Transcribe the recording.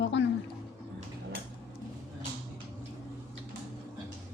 Ako na.